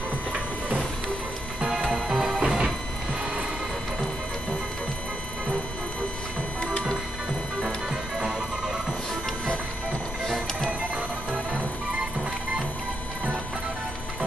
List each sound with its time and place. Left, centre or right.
1.6 s music: centre